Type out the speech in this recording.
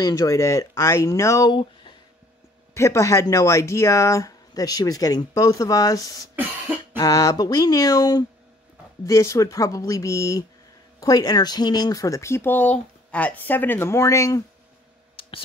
Enjoyed it. I know Pippa had no idea that she was getting both of us, but we knew this would probably be quite entertaining for the people at 7 in the morning.